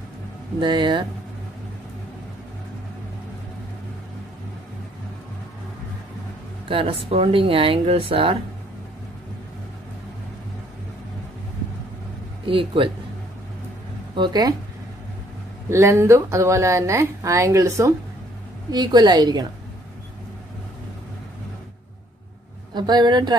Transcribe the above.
Their corresponding angles are equal. Okay, ലെന്തും അതുപോലെ തന്നെ ആംഗിൾസും equal ആയിരിക്കണം. അപ്പോൾ ഇവിടെ